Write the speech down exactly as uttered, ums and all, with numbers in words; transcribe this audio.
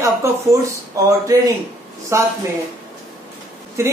आपका फूड्स और ट्रेनिंग साथ में है। थ्री।